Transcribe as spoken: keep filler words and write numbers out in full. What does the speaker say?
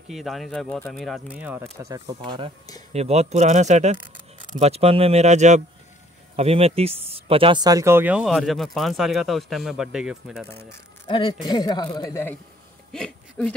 कि दानिश भाई बहुत अमीर आदमी है और अच्छा सेट को पा रहा है। ये बहुत पुराना सेट है। बचपन में मेरा, जब अभी मैं तीस पचास साल का हो गया हूँ और जब मैं पाँच साल का था उस टाइम में बर्थडे गिफ्ट मिला था मुझे। अरे तेरा।